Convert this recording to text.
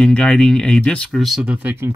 And guiding a discer so that they can